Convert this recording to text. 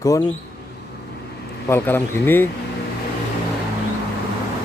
Gon Valkalam gini.